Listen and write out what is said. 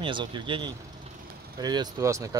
Меня зовут Евгений. Приветствую вас на